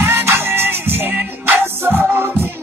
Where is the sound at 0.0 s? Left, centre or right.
Right.